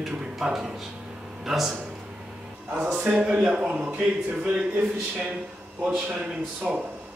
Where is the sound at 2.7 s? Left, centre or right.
Centre.